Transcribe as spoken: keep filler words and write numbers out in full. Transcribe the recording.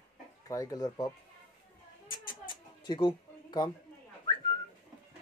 Tri colour pup. Chiku, come.